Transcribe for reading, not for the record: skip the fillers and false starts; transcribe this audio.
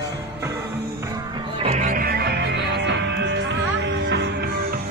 Aha.